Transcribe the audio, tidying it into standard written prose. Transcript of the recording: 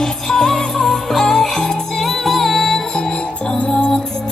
말하지만 Don't know what to.